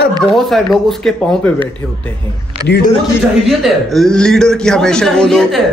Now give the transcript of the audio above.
बहुत सारे लोग उसके पाँव पे बैठे होते हैं। लीडर की जाहिलियत है, लीडर की हमेशा वो लोग।